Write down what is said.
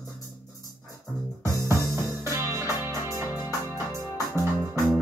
(no speech)